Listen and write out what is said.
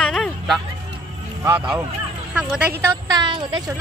Nè. Có tao. Thằng của tay chỉ tao ta, của tay số.